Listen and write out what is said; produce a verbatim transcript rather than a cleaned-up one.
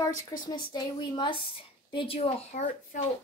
Starts Christmas Day, we must bid you a heartfelt.